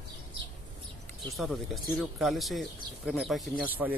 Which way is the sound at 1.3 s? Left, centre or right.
Centre.